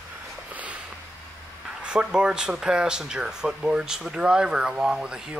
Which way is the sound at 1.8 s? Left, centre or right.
Centre.